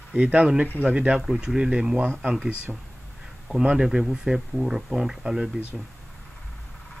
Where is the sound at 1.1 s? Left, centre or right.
Centre.